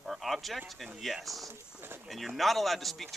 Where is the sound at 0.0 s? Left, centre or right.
Centre.